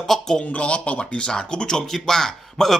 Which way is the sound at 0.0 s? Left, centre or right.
Centre.